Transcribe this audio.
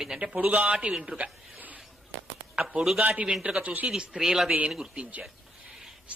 అంటే పొడుగాటి వెంట్రుక. ఆ పొడుగాటి వెంట్రుక చూసి ఇది స్త్రీలదే అని గుర్తించారు.